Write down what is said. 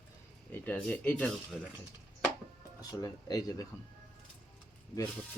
এটা যে এইটার উপরে দেখাই আসলে, এই যে দেখুন বের করতে।